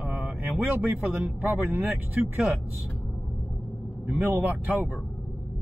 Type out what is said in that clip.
And will be for probably the next two cuts, the middle of October.